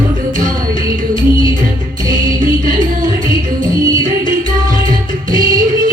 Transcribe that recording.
പാടിടുമീണം ദേവികളാടിടുമീരടി താളം. ദേവി.